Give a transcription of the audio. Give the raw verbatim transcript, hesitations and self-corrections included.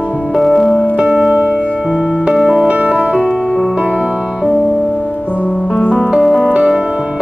(no speech)